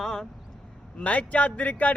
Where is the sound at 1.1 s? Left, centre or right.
Left.